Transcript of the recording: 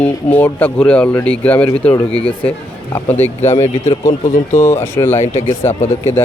মোড়টা ঘুরে অলরেডি গ্রামের ভিতরে ঢুকে গেছে। আপনাদের গ্রামের ভিতরে কোন পর্যন্ত আসলে লাইনটা গেছে আপনাদেরকে।